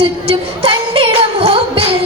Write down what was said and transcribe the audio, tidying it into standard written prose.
ചുറ്റും കണ്ടിടും ഹുബ്ബിൽ.